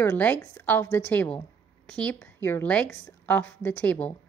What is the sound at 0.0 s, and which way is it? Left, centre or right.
Speech, centre.